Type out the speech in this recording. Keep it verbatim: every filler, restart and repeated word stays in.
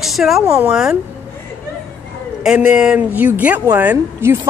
Shit, I want one. And then you get one, you